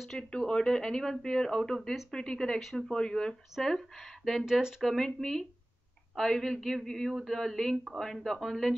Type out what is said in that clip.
To order any one pair out of this pretty collection for yourself, then just comment me. I will give you the link on the online.